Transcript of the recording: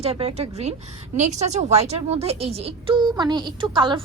টাইপের একটা green. Next আছে হোয়াইটের মধ্যে, এই যে একটু মানে একটু কালার।